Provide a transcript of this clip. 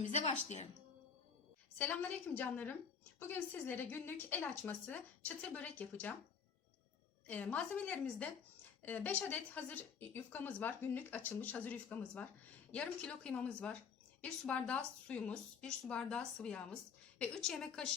Bize başlayalım. Selamünaleyküm canlarım. Bugün sizlere günlük el açması çıtır börek yapacağım. Malzemelerimizde 5 adet hazır yufkamız var. Günlük açılmış hazır yufkamız var. Yarım kilo kıymamız var. 1 su bardağı suyumuz, 1 su bardağı sıvı yağımız ve 3 yemek kaşığı